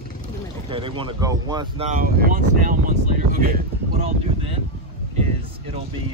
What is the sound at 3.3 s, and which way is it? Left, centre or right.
Wind noise, right.